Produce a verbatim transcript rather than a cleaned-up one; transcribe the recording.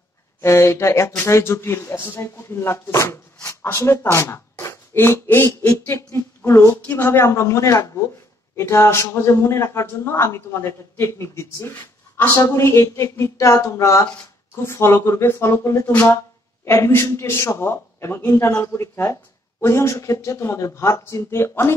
এটা এতটাই জটিল, এতটাই কঠিন লাগতেছে, আসলে তা না। এই এই এই টেকনিকগুলো কিভাবে আমরা মনে রাখবো, এটা সহজে মনে রাখার জন্য আমি তোমাদের একটা টেকনিক দিচ্ছি। আশা করি এই টেকনিকটা তোমরা খুব ফলো করবে। ফলো করলে তোমরা অ্যাডমিশন টেস্ট সহ এবং ইন্টারনাল পরীক্ষায় অধিকাংশ ক্ষেত্রে তোমাদের ভার্ব চিনতে অনেক।